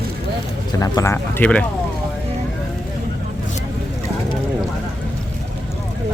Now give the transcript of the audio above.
ใส่น้ำปลาร้าเอาเทไปเลย โอ้